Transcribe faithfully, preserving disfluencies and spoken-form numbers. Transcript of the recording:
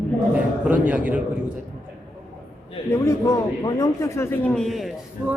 네, 그런 이야기를 그리고자 했던 거죠. 네, 우리 그 권용택 선생님이 수원.